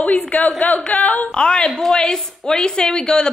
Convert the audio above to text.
Always go, go, go. All right, boys, what do you say we go to the